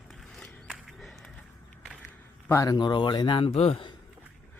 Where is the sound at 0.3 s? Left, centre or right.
Centre.